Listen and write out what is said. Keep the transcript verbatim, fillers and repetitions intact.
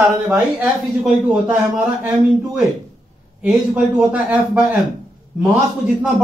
कारण है भाई, F is equal to होता है हमारा m into A, A is equal to होता है F by M. मास को जितना।